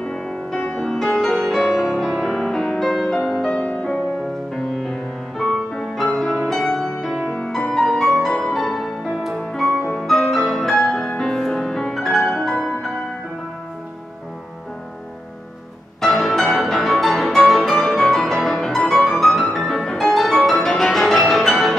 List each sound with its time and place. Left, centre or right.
0.0 s music: centre
3.6 s music: left
4.6 s music: centre
6.6 s music: centre
7.3 s music: centre
9.5 s music: centre
16.0 s music: centre